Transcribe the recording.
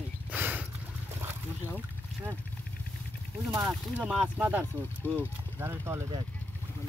হ্যাঁ, ওই যে মাছ, ওই যে মাছ, মাদার চোদ। জালের তলে দেখ।